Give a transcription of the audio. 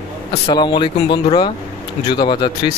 আসসালামু আলাইকুম বন্ধুরা, জুতা বাজার 3।